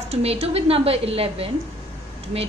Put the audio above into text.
Tomato with number 11, tomato.